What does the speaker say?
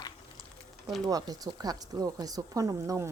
บ่ลวกให้สุกคักลวกให้สุกพอนุ่มๆ